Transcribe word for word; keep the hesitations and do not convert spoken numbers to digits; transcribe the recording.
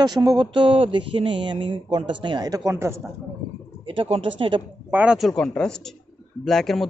সম্ভবত দেখিনি আমি কন্ট্রাস্ট নেই না, এটা কন্ট্রাস্ট না, এটা কন্ট্রাস্ট না, এটা পাড়াচল কন্ট্রাস্ট ব্ল্যাকের মধ্যে।